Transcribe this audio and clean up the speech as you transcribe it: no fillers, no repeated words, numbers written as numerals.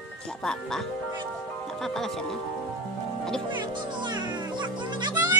Nggak apa-apa. Nggak apa-apa lasernya. Aduh.